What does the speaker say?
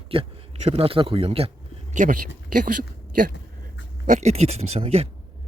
Gel. Çöpün altına koyuyorum gel. Gel bakayım. Gel kuzum. Gel. Bak et getirdim sana gel.